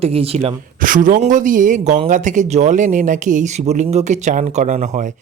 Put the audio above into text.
গিয়েছিলাম। সুড়ঙ্গ দিয়ে গঙ্গা থেকে জল এনে নাকি এই শিবলিঙ্গকে চান করানো হয়।